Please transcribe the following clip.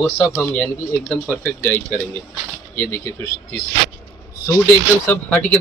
वो सब हम यानी कि एकदम परफेक्ट गाइड करेंगे। ये देखिए फिर सूट एकदम सब हट के।